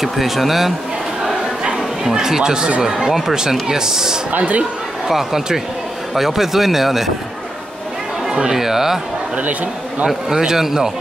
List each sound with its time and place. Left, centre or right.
0.0 s speech: centre
2.1 s speech: centre
4.3 s a man's voice: right
5.0 s speech: centre
8.3 s speech: centre
9.4 s a man's voice: right
10.0 s speech: centre